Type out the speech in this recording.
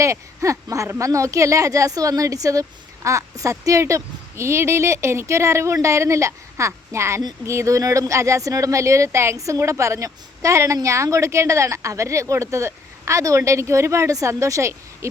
മർമ്മം നോക്കിയല്ലേ അജാസ് വന്ന് ഇടിച്ചത്. ആ സത്യമായിട്ടും ഈ ഇടിയിൽ എനിക്കൊരറിവുണ്ടായിരുന്നില്ല. ഞാൻ ഗീതുവിനോടും അജാസിനോടും വലിയൊരു താങ്ക്സും കൂടെ പറഞ്ഞു. കാരണം ഞാൻ കൊടുക്കേണ്ടതാണ് അവർ കൊടുത്തത്. അതുകൊണ്ട് എനിക്ക് ഒരുപാട് സന്തോഷമായി.